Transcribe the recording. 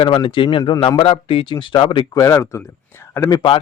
1 నుంచి ఏం చేయండి, number of teaching staff required అడుగుతుంది. అంటే మీ.